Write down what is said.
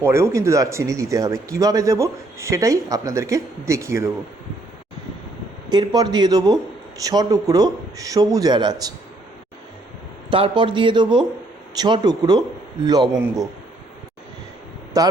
পরেও কিন্তু দারচিনি দিতে হবে। কিভাবে দেবো সেটাই আপনাদেরকে দেখিয়ে দেবো। এরপর দিয়ে দেবো 6 টুকরো সবুজ এলাচ, তারপর দিয়ে দেবো 6 টুকরো লবঙ্গ।